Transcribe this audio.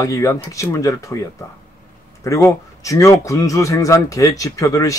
위한 핵심 문제를 토의했다. 그리고 중요 군수 생산 계획 지표들을